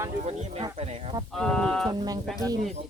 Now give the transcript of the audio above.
วันนี้แมงไปไหนครับ ทับพลูชนแมงกะบี้